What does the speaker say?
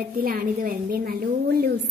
ാണിത് വരേണ്ടത്. നല്ലോണം ലൂസ്.